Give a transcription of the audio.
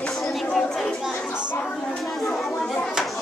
Neka.